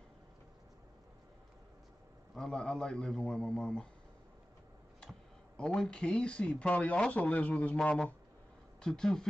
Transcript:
I like living with my mama. Owen Caissie probably also lives with his mama. To 250.